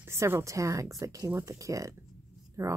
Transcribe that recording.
Several tags that came with the kit. They're all